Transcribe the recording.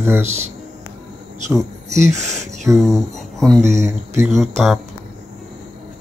Verse. So if you open the PixelTap.